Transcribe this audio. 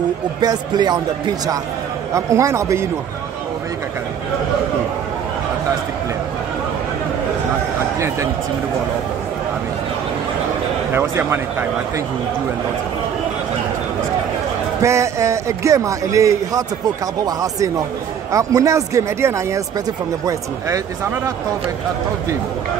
O best player on the pitch a, hwan na wobɛyi no? Oh, Mɛyi Kakari. Fantastic player. Na adeɛ ɛda ne team no bɔɔl ɔbɔ. I mean, ɛwɔ sɛ ɛma ne time. I think he will do a lot of wonders for this club. Pɛ a game a ɛne Hearts of Oak abɔ wɔ ha sei no, mo next game, ɛdeɛ na yɛn expecting from the boys no? It's another tough game.